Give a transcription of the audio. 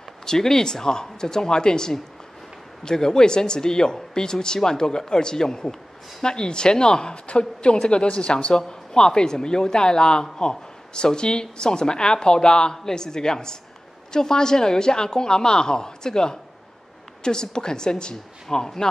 举个例子哈，这中华电信这个卫生纸利诱，逼出7万多个2G 用户。那以前呢，他用这个都是想说话费怎么优待啦，手机送什么 Apple 的啊，类似这个样子，就发现了有些阿公阿嬷哈，这个就是不肯升级，那。